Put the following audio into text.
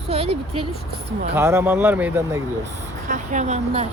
Söyle de bitirelim şu kısmı. Kahramanlar Meydanı'na gidiyoruz. Kahramanlar.